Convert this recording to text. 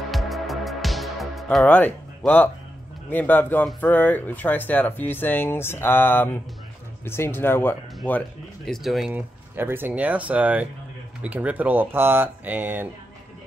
Alrighty, well, me and Bo have gone through, we've traced out a few things. We seem to know what is doing everything now, so we can rip it all apart and